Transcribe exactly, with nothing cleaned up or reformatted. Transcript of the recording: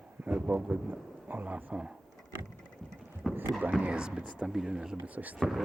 Nerwowy Olafa chyba nie jest zbyt stabilny, żeby coś z tego.